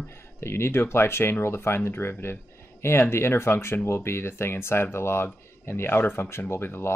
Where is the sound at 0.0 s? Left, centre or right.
Left.